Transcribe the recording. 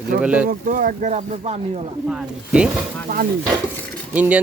এগুলো বলে তো একবার আপনার পানিওয়ালা। কি? পানি। ইন্ডিয়ান।